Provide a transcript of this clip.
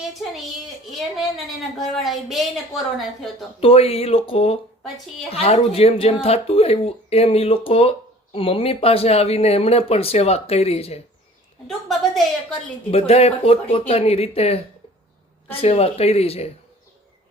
છે ને એને અને એના ઘરવાળા એ બેયને કોરોના થયો હતો. તો એ લોકો પછી સારું જેમ જેમ થતું આવ્યું એમ એ લોકો મમ્મી પાસે આવીને એમણે પણ સેવા કરી છે. ટૂંકમાં બધાએ કરી લીધી. બધાએ પોતપોતાની રીતે સેવા કરી છે.